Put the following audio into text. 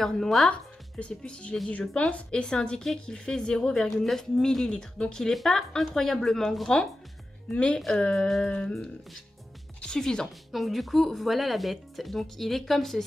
Noir, je sais plus si je l'ai dit, je pense, et c'est indiqué qu'il fait 0,9 ml. Donc il n'est pas incroyablement grand, mais suffisant. Donc du coup, voilà la bête. Donc il est comme ceci.